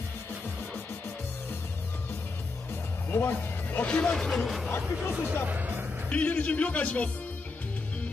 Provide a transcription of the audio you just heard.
5番機、6番機とバッククロスした。入れる準備を開始します。